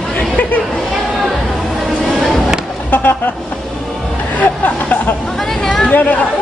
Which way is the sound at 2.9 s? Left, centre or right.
Left.